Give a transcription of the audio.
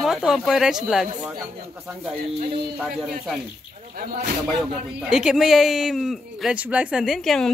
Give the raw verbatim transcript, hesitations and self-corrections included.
Mo to Ampoy Reg Vlogs. Watang yung kasangga i Tadi Arensan. Sa Bayog ya punta. Ikit mo yay Reg Vlogs nandin kayang.